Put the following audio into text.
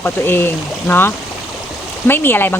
กับตัวเองเนาะ ไม่มีอะไรบัง